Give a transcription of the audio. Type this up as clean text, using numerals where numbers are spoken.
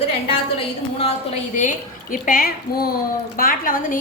ரெண்டாவது துளை இது, மூணாவது துளை இது. இப்போ பாட்டில் வந்து.